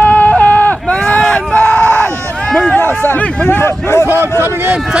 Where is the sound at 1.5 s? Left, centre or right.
Left.